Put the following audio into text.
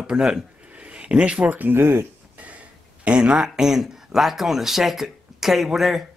Or nothing. And it's working good. And like on the second cable there,